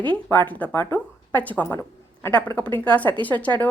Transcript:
వాటితో పాటు పచ్చి కొమ్మలు. అంటే అప్పటికప్పుడు ఇంకా సతీష్ వచ్చాడు.